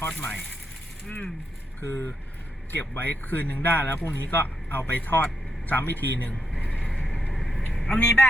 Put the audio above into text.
ทอดใหม่ อืม คือเก็บไว้คืนหนึ่งได้แล้วพรุ่งนี้ก็เอาไปทอดซ้ำอีกทีหนึ่ง อันนี้แบบ